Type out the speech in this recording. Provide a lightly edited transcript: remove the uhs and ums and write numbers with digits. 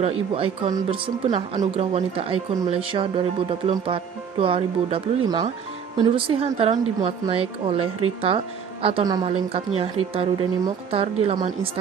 Ibu Ikon bersempena Anugerah Wanita Ikon Malaysia 2024-2025 menerusi hantaran dimuat naik oleh Rita atau nama lengkapnya Rita Rudaini Mokhtar di laman